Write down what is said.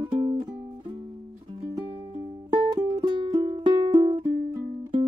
(no speech)